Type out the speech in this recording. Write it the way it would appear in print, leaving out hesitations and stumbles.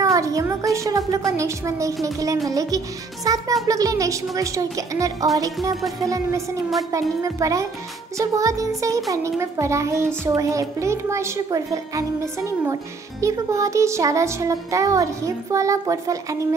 और ये मोको स्टोर आप लोग को नेक्स्ट मंथ देखने के लिए मिलेगी। साथ में आप लोग के लिए नेक्स्ट मोको स्टोर के अंदर और एक नया profile animation emote pending में पड़ा है जो बहुत दिन से ही पेंडिंग में पड़ा है, जो है plate master profile animation emote. ये भी बहुत ही ज़्यादा अच्छा लगता है और ये वाला प्रोफाइल एनिमेशन।